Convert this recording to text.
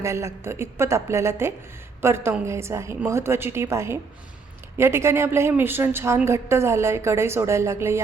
लागतं इतपत आपल्याला ते परतवून घ्यायचं आहे. महत्त्वाची टीप आहे. या ठिकाणी आपलं हे मिश्रण छान घट्ट झालं आहे, कढई सोडायला लागलं.